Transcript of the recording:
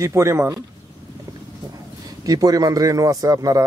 কি পরিমাণ রেণু আছে আপনারা।